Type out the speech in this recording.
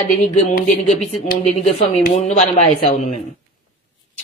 Denigre moun, denigre pitit moun, denigre fanmi moun, nou pa nan bagay sa yo nou menm.